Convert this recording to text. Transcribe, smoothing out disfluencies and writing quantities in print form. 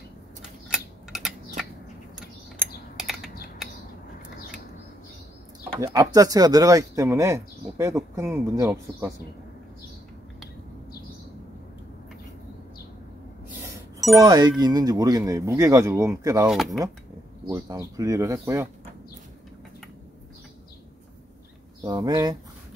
앞 자체가 내려가 있기 때문에 뭐 빼도 큰 문제는 없을 것 같습니다. 소화액이 있는지 모르겠네요. 무게가 조금 꽤 나가거든요. 이거 일단 한번 분리를 했고요. 그 다음에